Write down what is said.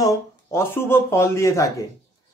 অশুভ ফল দিয়ে থাকে।